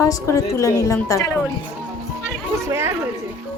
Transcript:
Pass করে তুলে নিলাম তারপর। হয়েছে।